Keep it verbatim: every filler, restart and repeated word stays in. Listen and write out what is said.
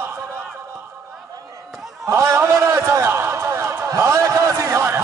आया बड़ा आया हाय काजी हाय।